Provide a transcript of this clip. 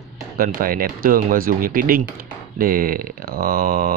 Cần phải nẹp tường và dùng những cái đinh để.